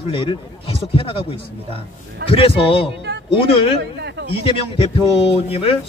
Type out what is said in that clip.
플레이를 계속 해나가고 있습니다. 그래서 오늘 이재명 대표님을